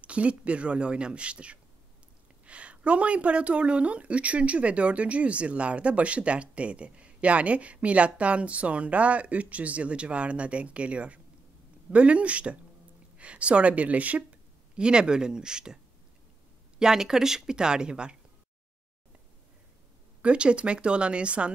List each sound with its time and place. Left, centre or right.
0.0 s speech: right
14.8 s speech: centre
20.2 s speech: right